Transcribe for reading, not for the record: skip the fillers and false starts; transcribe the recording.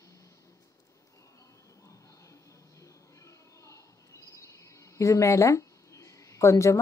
இது மேலே கொஞ்சமாக.